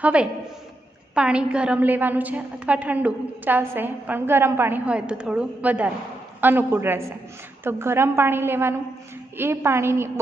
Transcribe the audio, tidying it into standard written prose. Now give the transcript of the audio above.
હવે પાણી ગરમ લેવાનું છે અથવા ઠંડુ ચાલશે, પણ ગરમ પાણી હોય તો થોડું વધારે અનુકૂળ રહેશે. તો ગરમ પાણી લેવાનું. એ પાણીની.